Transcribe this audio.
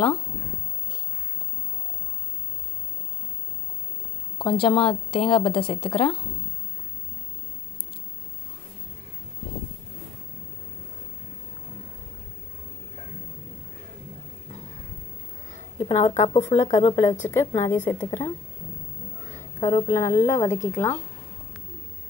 கொஞ்சமாக தேங்காய் பத்தை சேர்த்துக்கிறேன். இப்போ நான் ஒரு கப்பு ஃபுல்லாக கருவேப்பிலை வச்சுருக்கேன். இப்போ நான் அதையும் சேர்த்துக்கிறேன். கருவேப்பிலை நல்லா வதக்கிக்கலாம்.